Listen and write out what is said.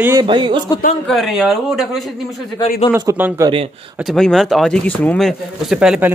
ये भाई उसको तंग कर रहे हैं यार, वो डेकोरेशन इतनी मुश्किल से कर रही है, दोनों उसको तंग कर रहे हैं। अच्छा भाई मैं तो आ जाएगी इस रूम में, उससे पहले पहले।